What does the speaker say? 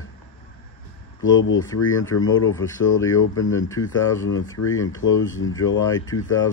Global 3 intermodal facility opened in 2003 and closed in July 2000.